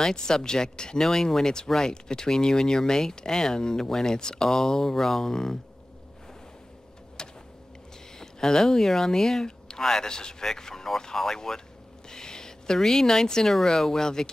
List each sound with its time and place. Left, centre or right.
0.0 s speech: centre
7.2 s vehicle: left
8.2 s speech: centre
12.1 s a sound: centre
13.7 s speech: centre